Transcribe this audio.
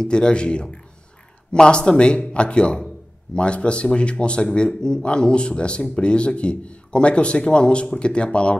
Interagiram. Mas também, aqui ó, mais para cima a gente consegue ver um anúncio dessa empresa aqui. Como é que eu sei que é um anúncio? Porque tem a palavra